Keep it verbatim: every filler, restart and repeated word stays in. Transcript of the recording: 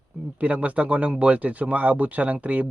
Pinagmasdan ko ng voltage, umaabot siya ng three.